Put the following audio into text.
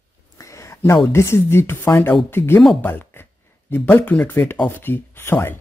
Now this is the to find out the gamma bulk, the bulk unit weight of the soil.